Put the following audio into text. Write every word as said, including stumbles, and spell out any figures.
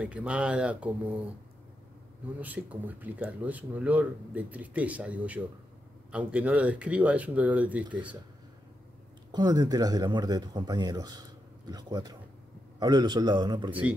Quemada, como... No, no sé cómo explicarlo, es un olor de tristeza, digo yo. Aunque no lo describa, es un olor de tristeza. ¿Cuándo te enteras de la muerte de tus compañeros, de los cuatro? Hablo de los soldados, ¿no? Porque Sí.